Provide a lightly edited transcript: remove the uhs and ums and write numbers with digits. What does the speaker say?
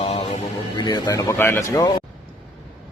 Bili na tayo ng pagkain. Let's go!